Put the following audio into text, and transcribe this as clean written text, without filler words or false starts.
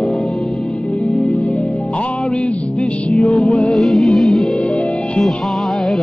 Or is this your way to hide?